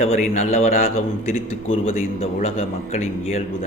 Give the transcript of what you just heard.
கெட்டவரை நல்லவராகவும் திரித்து கூறுவது இந்த உலக மக்களின் இயல்புதான்.